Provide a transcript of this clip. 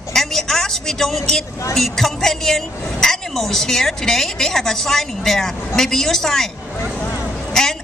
And we ask we don't eat the companion animals here today. They have a sign in there. Maybe you sign. And